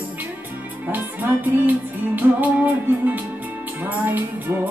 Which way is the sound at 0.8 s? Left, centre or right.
Right.